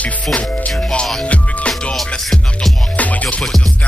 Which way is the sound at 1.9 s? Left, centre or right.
Centre.